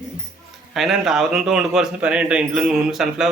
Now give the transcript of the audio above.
అయినా అంత ఆవదంతో వండుకోవాల్సిన పని ఏంటో, ఇంట్లో నూనె సన్ఫ్లవర్.